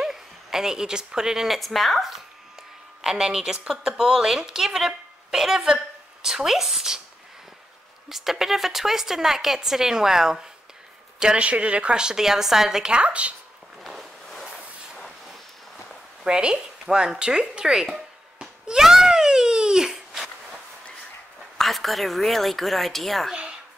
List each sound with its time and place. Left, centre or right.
0.0 s a woman's voice: centre
8.1 s a woman's voice: centre
13.8 s a sound: centre
16.3 s a woman's voice: centre
17.9 s a sound: centre
21.5 s speech: centre